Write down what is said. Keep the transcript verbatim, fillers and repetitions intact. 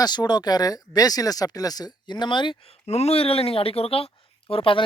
சூடோகேரு, bacillus subtilis இந்த மாதிரி நுண்ணுயிர்களை நீங்கள் அடிக்கிறக்கா ஒரு பதினஞ்சு.